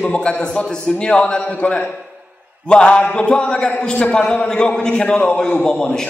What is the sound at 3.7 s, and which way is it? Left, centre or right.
A man's voice, left.